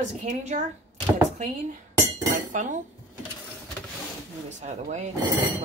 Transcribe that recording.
There's a canning jar that's clean. My funnel. Move this out of the way.